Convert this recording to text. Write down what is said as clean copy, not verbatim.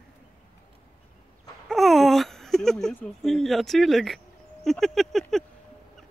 Oh. Film je het? Of? Ja, tuurlijk.